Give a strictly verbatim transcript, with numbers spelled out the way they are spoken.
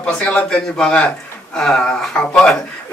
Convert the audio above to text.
பசங்கெல்லாம் தெரிஞ்சுப்பாங்க, ஆஹ் அப்பா.